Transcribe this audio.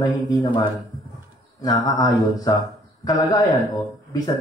Na hindi naman naaayon sa kalagayan o bisan.